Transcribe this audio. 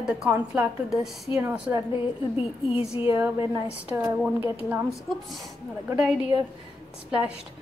The cornflour to this, you know, so that it'll be easier when I stir, I won't get lumps. Oops, not a good idea. It splashed.